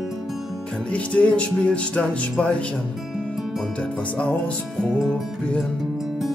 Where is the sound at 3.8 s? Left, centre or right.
Centre.